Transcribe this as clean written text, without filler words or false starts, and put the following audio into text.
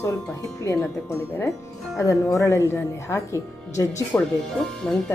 ಸ್ವಲ್ಪ ಹಿಪ್ಪಲಿಯನ್ನು ತಗೊಂಡಿದ್ದೇನೆ. ಅದನ್ನು ಒರಳಿನಲ್ಲಿ ಹಾಕಿ ಜಜ್ಜಿಕೊಳ್ಬೇಕು. ನಂತರ.